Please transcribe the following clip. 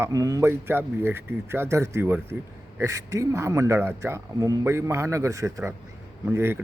मुंबईच्या BSTच्या धर्तीवरती ST महामंडळाच्या मुंबई महानगर क्षेत्रात, म्हणजे इकडे.